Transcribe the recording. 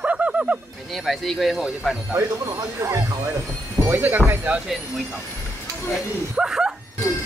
每天100次，一个月后我就拜罗大。我都不懂他这个没考来的。我也是刚开始要去没考。